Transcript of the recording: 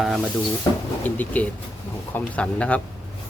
มาดู integrate ของคอมสันนะครับ